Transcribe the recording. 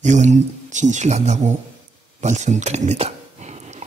예언 진실하다고 말씀드립니다.